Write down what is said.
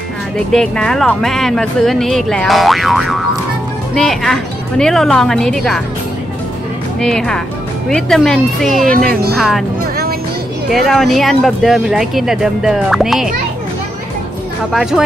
เด็กๆนะหลอกแม่แอนมาซื้ออันนี้อีกแล้ว นี่อ่ะวันนี้เราลองอันนี้ดีกว่า นี่ค่ะ วิตามินซี1,000 เอาวันนี้ เกดเอาอันนี้อันแบบเดิมอีกแล้วกินแต่เดิมๆนี่ ป๊าป๊าช่วย